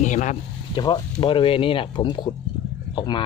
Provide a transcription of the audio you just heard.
นี่เห็นไหมครับเฉพาะบริเวณนี้นะผมขุด ออกมา